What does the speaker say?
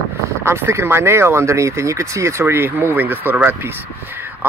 I'm sticking my nail underneath, and you can see it's already moving, this little red piece.